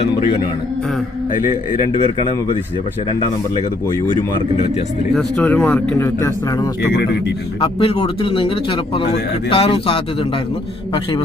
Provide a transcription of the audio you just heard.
Number ഇവനുമാണ്. അതിൽ രണ്ടുപേർക്കാണ് നമ്മൾ പ്രതീക്ഷിച്ചത്. പക്ഷേ രണ്ടാം നമ്പറിലേക്ക് അത് പോയി, ഒരു മാർക്കിന്റെ വ്യത്യാസത്തിൽ. ജസ്റ്റ് ഒരു മാർക്കിന്റെ വ്യത്യാസത്തിലാണ് എ ഗ്രേഡ് കിട്ടിയിട്ടുണ്ട്. അപ്പീൽ കൊടുത്തിരുന്നെങ്കിൽ ചിലപ്പോൾ നമുക്ക് കിട്ടാനും സാധ്യത ഉണ്ടായിരുന്നു. പക്ഷേ.